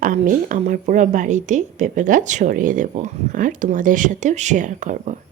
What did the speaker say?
আমি আমার পুরো বাড়িতে পেঁপে গাছ ছড়িয়ে দেব আর তোমাদের সাথেও শেয়ার করব।